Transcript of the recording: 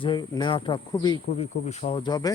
নেওয়াটা খুবই খুবই খুবই সহজ হবে।